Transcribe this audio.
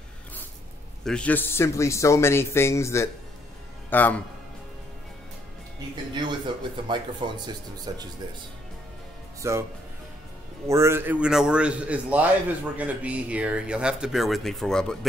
There's just simply so many things that you can do with a microphone system such as this. So we're as live as we're going to be here. You'll have to bear with me for a while, but.